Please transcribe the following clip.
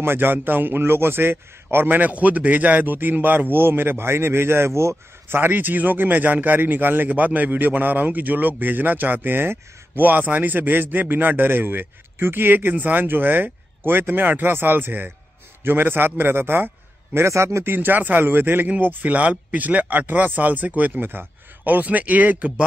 मैं जानता हूँ उन लोगों से, और मैंने खुद भेजा है 2-3 बार, वो मेरे भाई ने भेजा है। वो सारी चीज़ों की मैं जानकारी निकालने के बाद मैं वीडियो बना रहा हूँ कि जो लोग भेजना चाहते हैं वो आसानी से भेज दें बिना डरे हुए। क्योंकि एक इंसान जो है कुवैत में 18 साल से है, जो मेरे साथ में रहता था, मेरे साथ में 3-4 साल हुए थे, लेकिन वो फ़िलहाल पिछले 18 साल से कुवैत में था और उसने एक